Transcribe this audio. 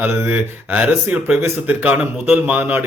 அல்லது அரசியல் பிரவேசத்திற்கான முதல் மாநாடு.